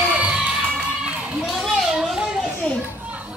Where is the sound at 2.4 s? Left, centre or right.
Centre.